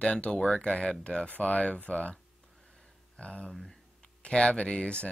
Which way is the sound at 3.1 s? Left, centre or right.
Left.